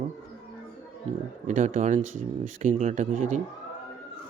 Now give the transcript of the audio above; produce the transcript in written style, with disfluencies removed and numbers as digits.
এটা একটু orange skin কালারটা ঘষে দিই।